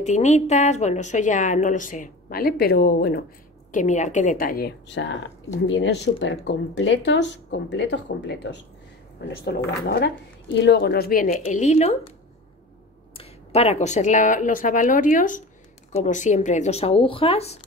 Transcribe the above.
Tinitas, bueno, eso ya no lo sé, ¿vale? Pero bueno, que mirar qué detalle. O sea, vienen súper completos, completos, completos. Bueno, esto lo guardo ahora. Y luego nos viene el hilo para coser los abalorios, como siempre, dos agujas.